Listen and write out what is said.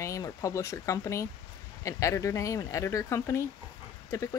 Name or publisher company, an editor name and editor company, typically.